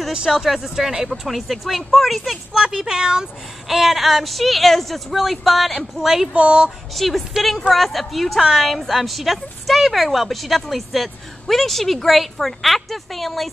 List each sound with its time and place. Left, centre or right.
0.1 s a woman's voice: centre
2.5 s speech: centre
3.6 s a woman's voice: centre
6.3 s speech: right
7.0 s a woman's voice: centre